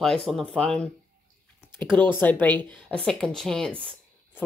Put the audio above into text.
Place on the foam. It could also be a second chance for